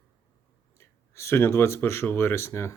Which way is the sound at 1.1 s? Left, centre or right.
Left.